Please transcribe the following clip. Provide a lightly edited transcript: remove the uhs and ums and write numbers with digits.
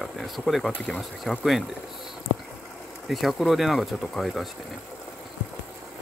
あってね、そこで買ってきました。100円です。で、100ロでなんかちょっと買い足してね。